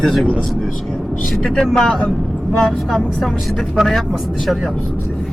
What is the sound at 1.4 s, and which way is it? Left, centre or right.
Speech, centre.